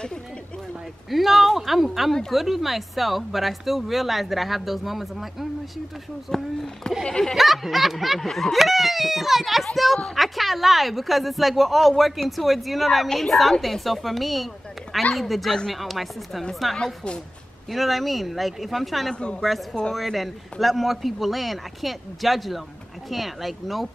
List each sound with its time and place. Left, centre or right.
1.1 s a woman's voice: centre
6.3 s speech: centre
7.3 s a woman's voice: centre
16.7 s speech: centre
17.6 s a woman's voice: centre